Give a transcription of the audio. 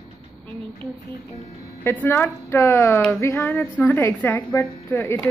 I need to see the. It's not, Vihaan, it's not exact, but it